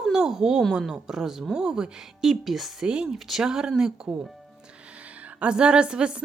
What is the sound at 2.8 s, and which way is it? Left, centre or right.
Speech, right.